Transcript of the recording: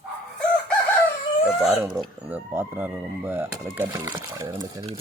பாருங்கள் ப்ரோ, இந்த பாத்திரம் ரொம்ப அழுக்காட்டு, அதை ரெண்டு கழுவிட்டு.